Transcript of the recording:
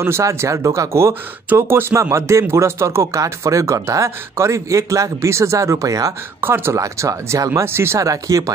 अनुसार झ्याल ढोकाको चौकोसमा मध्यम गुणस्तरको काठ प्रयोग गर्दा करिब 1,20,000 रुपैयाँ खर्च लाग्छ। झ्यालमा सिसा राखिए।